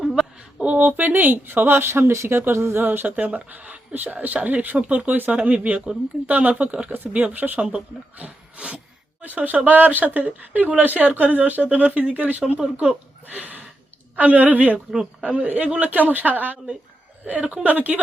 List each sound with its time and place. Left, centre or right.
0.0 s a sound: centre
0.3 s speech: right
1.9 s speech: right
2.8 s speech: right
6.8 s speech: right
7.1 s speech: right
8.2 s a sound: right
9.2 s speech: right
12.9 s a sound: right
14.2 s speech: right